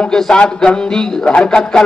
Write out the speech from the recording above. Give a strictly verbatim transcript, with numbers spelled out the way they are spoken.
के साथ गंदी हरकत कर।